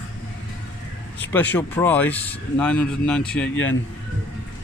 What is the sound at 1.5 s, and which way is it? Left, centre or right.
Speech, centre.